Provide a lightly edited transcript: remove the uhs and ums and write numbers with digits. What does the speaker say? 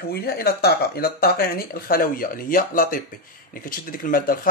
تحويلها إلى الطاقة، يعني الخلويه اللي هي l'ATP، يعني كتشد ديك المادة.